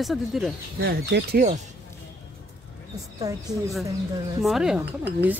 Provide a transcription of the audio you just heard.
ས་འདི་འདི་རེད། ཡ་དེ་བྲིས་ཨ། མ་རེད་ཡ། ཁ་ལ་མི།